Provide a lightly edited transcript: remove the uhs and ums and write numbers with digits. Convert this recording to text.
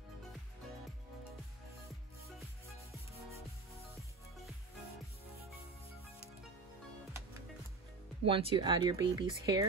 Once you add your baby's hair,